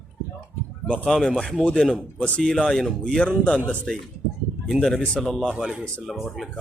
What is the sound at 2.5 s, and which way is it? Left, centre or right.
Speech, centre.